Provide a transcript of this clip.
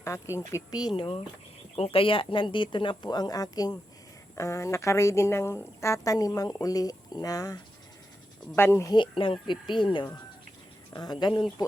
Aking pipino. Kung kaya nandito na po ang aking nakaready ng tatanimang uli na banhi ng pipino. Ganun po.